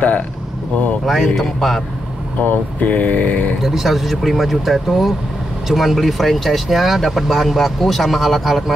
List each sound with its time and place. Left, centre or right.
1.0 s speech: centre
2.4 s speech: left
3.6 s speech: centre